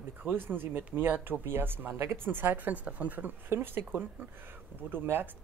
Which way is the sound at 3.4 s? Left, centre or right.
Right.